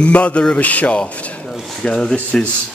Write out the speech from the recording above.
Mother of a shaft. Together, this is